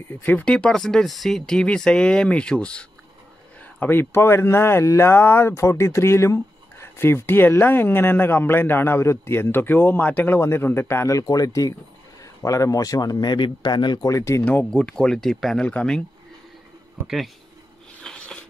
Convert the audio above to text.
50% TV same issues. അപ്പോൾ ഇപ്പോൾ വരുന്ന എല്ലാ 43-ലും 50 എല്ലാം എങ്ങനെ തന്നെ കംപ്ലൈന്റ് ആണ്. അവർ എന്തൊക്കെയോ മാറ്റങ്ങൾ വന്നിട്ടുണ്ട്. പാനൽ ക്വാളിറ്റി വളരെ മോശമാണ്. Maybe panel quality no good quality panel coming. Okay.